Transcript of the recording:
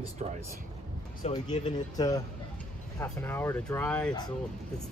This dries. So I've given it half an hour to dry. It's